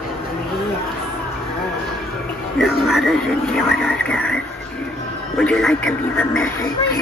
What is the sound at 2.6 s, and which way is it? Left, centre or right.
Speech, centre.